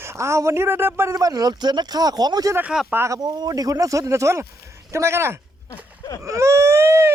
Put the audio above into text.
วันนี้เราเดินไปบ้านเราเจอนักฆ่าของไม่ใช่นักฆ่าปลาครับโอ้นี่คุณนักสวนนักสวนจำได้กันนะ ไม่